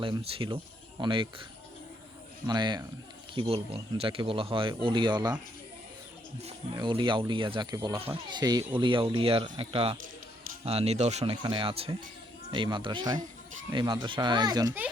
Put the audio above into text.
আলেম ছিল, অনেক মানে কি বলবো, যাকে বলা হয় অলিওয়ালা, অলিয়া উলিয়া যাকে বলা হয়, সেই অলিয়া উলিয়ার একটা নিদর্শন এখানে আছে এই মাদ্রাসায়। এই মাদ্রাসায় একজন।